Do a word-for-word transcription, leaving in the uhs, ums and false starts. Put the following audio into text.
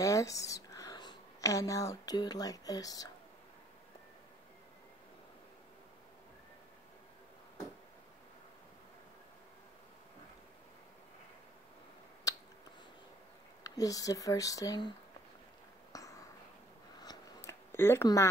This, and I'll do it like this. This is the first thing. Look, my.